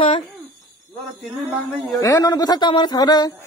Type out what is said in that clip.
Nono bwthar tamani thakde.